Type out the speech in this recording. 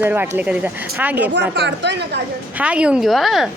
जर वाटले कधी तर हा घे मात्र. हा घेऊन घेऊ हा.